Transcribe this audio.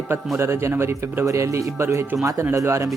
23ರ ಜನವರಿ ಫೆಬ್ರವರಿಯಲ್ಲಿ ಇಬ್ಬರು ಹೆಚ್ಚು ಮಾತನಾಡಲು ಆರಂಭಿಸಿದರು.